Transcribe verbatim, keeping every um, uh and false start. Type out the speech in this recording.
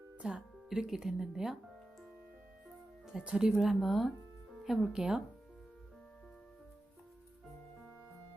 자, 이렇게 됐는데요. 자, 조립을 한번 해볼게요.